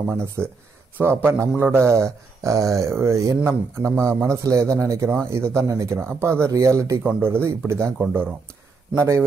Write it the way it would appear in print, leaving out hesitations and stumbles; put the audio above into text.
மனசு. ஸோ அப்போ நம்மளோட எண்ணம், நம்ம மனசில் எதை நினைக்கிறோம், இதை தான் நினைக்கிறோம். அப்போ அதை ரியாலிட்டி கொண்டு வர்றது இப்படி தான் கொண்டு வரோம். நிறைய.